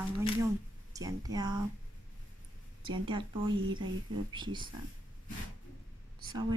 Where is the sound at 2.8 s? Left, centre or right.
Centre.